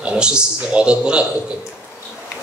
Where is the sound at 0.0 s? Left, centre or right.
Centre.